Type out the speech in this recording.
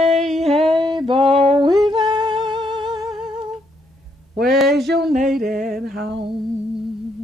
Hey, boll weevil, where's your native home?